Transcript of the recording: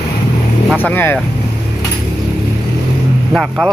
Masangnya ya. Nah, kalau